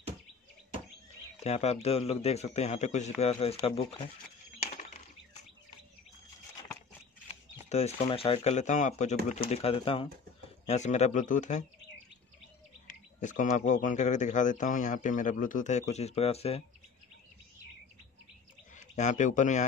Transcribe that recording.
तो यहाँ पे आप दो लोग देख सकते हैं, यहाँ पे कुछ इस प्रकार का इसका बुक है। तो इसको मैं साइड कर लेता हूँ, आपको जो ब्लूटूथ दिखा देता हूँ। यहाँ से मेरा ब्लूटूथ है, इसको मैं आपको ओपन करके दिखा देता हूँ। यहाँ पे मेरा ब्लूटूथ है, कुछ इस प्रकार से है। यहाँ पे ऊपर में यहाँ।